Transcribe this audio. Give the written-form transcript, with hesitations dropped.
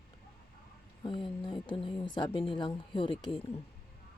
Ayan na, ito na yung sabi nilang hurricane.